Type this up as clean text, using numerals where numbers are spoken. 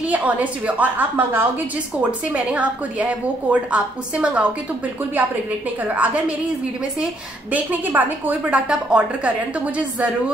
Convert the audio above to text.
लिए honest review. और आप मंगाओगे जिस कोड से मैंने आपको दिया है वो कोड आप उससे मंगाओगे तो बिल्कुल भी आप रिग्रेट नहीं करोगे। अगर मेरी इस वीडियो में से देखने के बाद में कोई प्रोडक्ट आप ऑर्डर कर रहे हैं तो मुझे जरूर।